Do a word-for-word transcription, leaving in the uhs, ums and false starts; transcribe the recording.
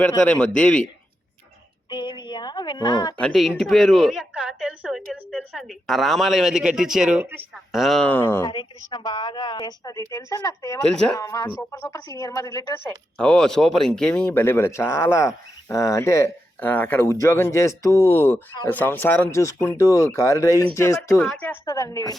పెడతారేమో దేవి. దేవియా విన్నా. ఆ, అంటే ఇంటి పేరు. దేవి అక్క తెలుసు తెలుసు తెలుసండి. ఆ రామాలయం అది కట్టించారు. హరే కృష్ణ. ఆ, హరే కృష్ణ బాగా చేస్తది, తెలుసా నాకు దేవక్క. తెలుసా? మా super super senior, మా రిలేటివ్స్. ఓ సూపర్, ఇంకేమి భలే భలే. చాలా ఆ, అంటే ఆ, అక్కడ ఉద్యోగం చేస్తూ, సంసారం చూసుకుంటూ, కారు డ్రైవింగ్ చేస్తూ బాగా చేస్తదండి.